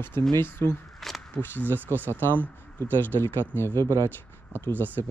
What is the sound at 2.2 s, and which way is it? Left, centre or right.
Speech, left.